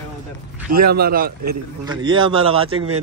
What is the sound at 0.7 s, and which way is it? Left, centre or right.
Speech, right.